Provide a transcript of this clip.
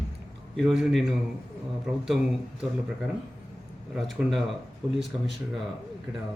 ఈరోజు నేను ప్రభుత్వం ఉత్తర్వుల ప్రకారం రాచకొండ పోలీస్ కమిషనర్గా ఇక్కడ.